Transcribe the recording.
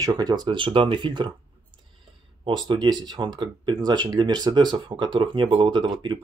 Еще хотел сказать, что данный фильтр О110, он как предназначен для мерседесов, у которых не было вот этого.